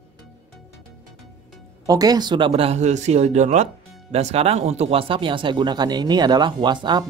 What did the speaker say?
Oke, sudah berhasil download. Dan sekarang untuk WhatsApp yang saya gunakan ini adalah WhatsApp.